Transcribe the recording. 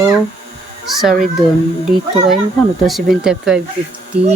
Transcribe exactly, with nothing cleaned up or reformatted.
Saridon. Dito ay, ano to, seventy-five fifty.